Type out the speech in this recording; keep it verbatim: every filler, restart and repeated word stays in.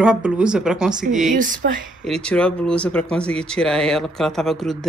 A blusa pra conseguir. E os pai- Ele tirou a blusa pra conseguir tirar ela, porque ela tava grudando.